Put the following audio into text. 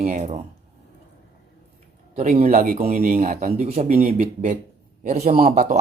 Ito rin yung lagi kong iniingatan. Hindi ko siya binibitbit. Pero siya mga bato.